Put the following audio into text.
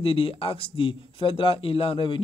Dem dey ask di Federal Inland Revenue.